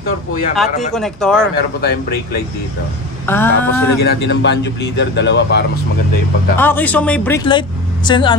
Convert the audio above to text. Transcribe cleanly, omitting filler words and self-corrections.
Connector po yan. T connector. Para meron po tayong brake light dito. Tapos nilagyan natin ng banjo bleeder, dalawa para mas maganda yung pagka. Okay, so may brake light.